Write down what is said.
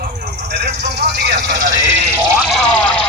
अरे समझ गया रे।